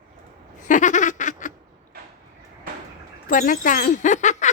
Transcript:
เปิดหน้าต่าง